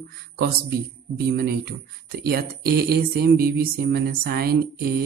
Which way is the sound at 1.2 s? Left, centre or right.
Right.